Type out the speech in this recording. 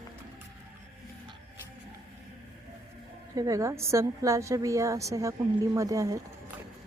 हे बघा, सनफ्लावरच्या बिया असं ह्या कुंडीमध्ये आहेत.